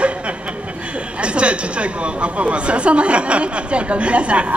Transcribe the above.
ちっちゃいちっちゃい子、アンパンマン。その辺のね、ちっちゃい子、皆さん。